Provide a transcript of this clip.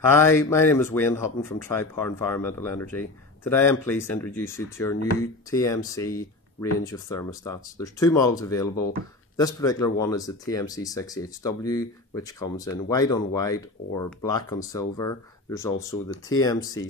Hi, my name is Wayne Hutton from Tripower Environmental Energy. Today I'm pleased to introduce you to our new TMC range of thermostats. There's two models available. This particular one is the TMC6HW, which comes in white on white or black on silver. There's also the TMC.